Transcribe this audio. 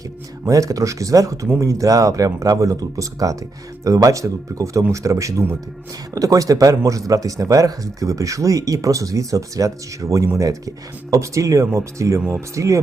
Монетка трошки зверху, тому мені треба прям правильно тут проскакати. Ви бачите, тут прикол в тому, що треба ще думати. Ну так ось тепер можна забратись наверх, звідки ви прийшли, і просто звідси обстріляти ці червоні монетки. Обстрілюємо, обстрілюємо, обстрілюємо.